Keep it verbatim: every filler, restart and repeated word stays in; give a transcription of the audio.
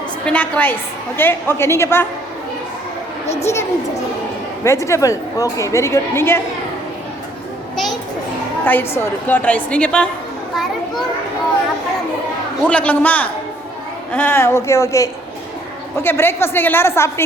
Spinach rice. Okay okay. நீங்கப்பா? Vegetable. Vegetable. Okay, very good. நீங்கள்? தயிர் சோறு, கர்ட் ரைஸ். நீங்கப்பா? பருப்பும் அப்பளமும். உருளைக்கிழங்குமா? ஆ, okay okay okay. Breakfast நீங்கள் எல்லாரும் சாப்பிட்டீங்க.